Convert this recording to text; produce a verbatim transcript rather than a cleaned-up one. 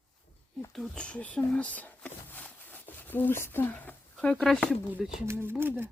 І тут щось у нас пусто. Хай краще буде, чим не буде.